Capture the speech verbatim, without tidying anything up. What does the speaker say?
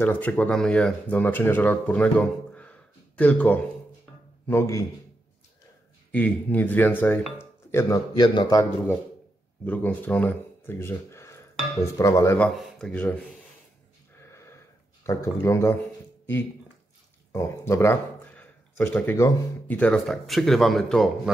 Teraz przekładamy je do naczynia żaroodpornego. Tylko nogi i nic więcej. Jedna, jedna tak, druga w drugą stronę. Także to jest prawa, lewa. Także tak to wygląda. I o, dobra. Coś takiego. I teraz tak, przykrywamy to.